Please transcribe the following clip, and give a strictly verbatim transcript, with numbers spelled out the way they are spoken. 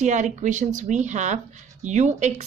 T R equations we have ux.